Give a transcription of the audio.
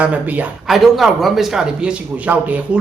ပဲပေးရတယ်။အဲတုန်းက Reims ကနေ PSG ကိုရောက်တယ်။